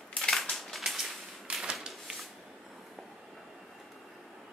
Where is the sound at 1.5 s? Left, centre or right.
Right.